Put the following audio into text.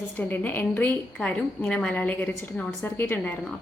അസിസ്റ്റൻറ്റിന്റെ എൻട്രിക്കാരും ഇങ്ങനെ മലയാളീകരിച്ചിട്ട് നോട്ട്സ് ഇറക്കിയിട്ടുണ്ടായിരുന്നു.